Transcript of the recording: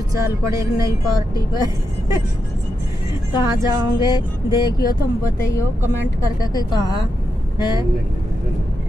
चल पड़े एक नई पार्टी पे। कहाँ जाओगे देखियो, तुम बताइयो कमेंट करके कि कहाँ है।